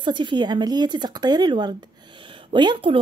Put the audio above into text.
في عملية تقطير الورد. وينقل.